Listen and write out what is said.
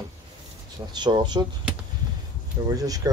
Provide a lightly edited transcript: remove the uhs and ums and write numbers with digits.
So that's sorted. So we just go.